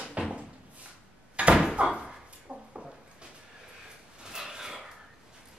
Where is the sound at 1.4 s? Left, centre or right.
Right.